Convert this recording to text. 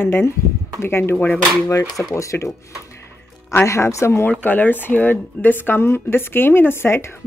And then we can do whatever we were supposed to do. I have some more colors here. This came in a set.